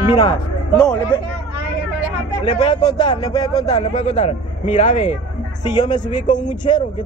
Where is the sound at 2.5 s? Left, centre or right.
Centre.